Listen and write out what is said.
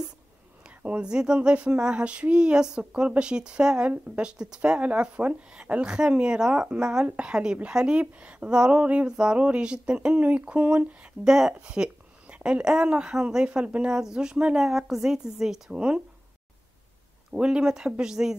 ونزيد نضيف معها شوية سكر باش تتفاعل عفوا الخميره مع الحليب. الحليب ضروري ضروري جدا انه يكون دافئ. الآن راح نضيف البنات زوج ملاعق زيت الزيتون، واللي ما تحبش زيت.